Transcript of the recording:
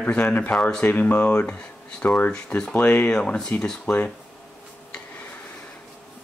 In power saving mode, storage, display. I want to see display.